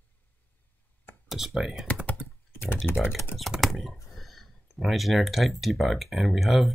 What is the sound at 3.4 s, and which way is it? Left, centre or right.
Speech, centre.